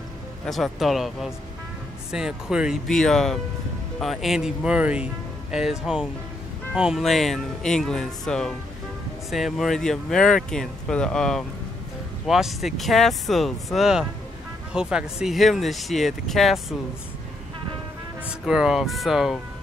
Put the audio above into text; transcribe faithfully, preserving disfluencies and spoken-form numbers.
That's what I thought of. I was Sam Querrey beat uh, uh, Andy Murray at his home homeland of England. So Sam Murray, the American, for the um, Washington Kastles. Uh, hope I can see him this year at the Castles. Square off. So.